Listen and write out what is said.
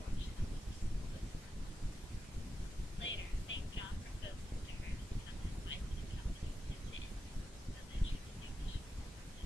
Portion of the school. Later, St. John proposes to her to come and fight and accompanies him to India so that she can do missions.